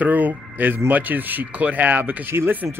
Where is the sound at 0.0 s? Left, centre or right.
Right.